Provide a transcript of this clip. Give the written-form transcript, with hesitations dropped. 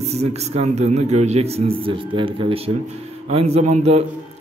Sizin kıskandığını göreceksinizdir değerli kardeşlerim. Aynı zamanda